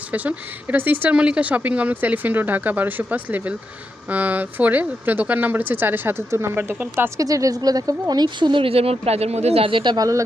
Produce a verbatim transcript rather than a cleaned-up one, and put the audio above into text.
Fashion. এটা হচ্ছে eastern Mallika shopping complex, elephant road, Dhaka বারোশো পাঁচ, লেভেল ফোরে। আপনার দোকান নাম্বার হচ্ছে চারে সাতাত্তর নাম্বার দোকান। তো আজকে যে ড্রেসগুলো দেখাবো, অনেক সুন্দর রিজনেবল প্রাইজের মধ্যে, যার যেটা ভালো লাগে।